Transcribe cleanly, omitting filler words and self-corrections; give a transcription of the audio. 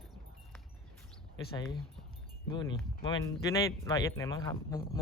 อยู่ไส บูนี่บ่แม่นอยู่ในร้อยเอ็ดนี่มั้งครับ